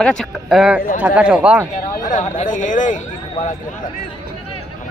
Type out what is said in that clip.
छक्का चौका।